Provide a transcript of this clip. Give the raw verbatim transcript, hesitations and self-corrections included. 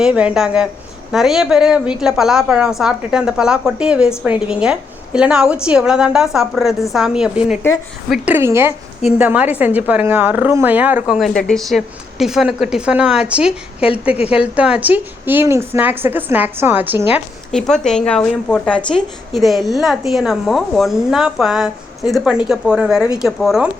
வேண்டாங்க. நிறைய பேர் வீட்டில் பலாப்பழம் சாப்பிட்டுட்டு அந்த பலா கொட்டையை வேஸ்ட் பண்ணிடுவீங்க. இல்லைன்னா அவிச்சி எவ்வளோதாண்டா சாப்பிட்றது சாமி அப்படின்னுட்டு விட்டுருவீங்க. இந்த மாதிரி செஞ்சு பாருங்கள், அருமையாக இருக்குங்க இந்த டிஷ்ஷு. டிஃபனுக்கு டிஃபனும் ஆச்சு, ஹெல்த்துக்கு ஹெல்த்தும் ஆச்சு, ஈவினிங் ஸ்நாக்ஸுக்கு ஸ்நாக்ஸும் ஆச்சுங்க. இப்போ தேங்காவையும் போட்டாச்சு. இதை எல்லாத்தையும் நம்ம ஒன்றா ப இது பண்ணிக்க போகிறோம், விரவிக்க போகிறோம்.